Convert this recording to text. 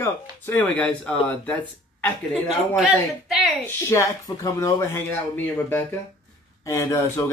So anyway, guys, that's Akinator. I want to thank Shaq for coming over, hanging out with me and Rebecca. And so.